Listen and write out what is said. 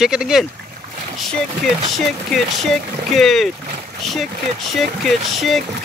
Shake it again. Shake it, shake it, shake it. Shake it, shake it, shake.